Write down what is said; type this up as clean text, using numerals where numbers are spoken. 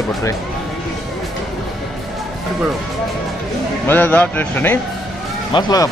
भटूरे मज़ेदार टेस्ट है, नहीं मस्त लगा।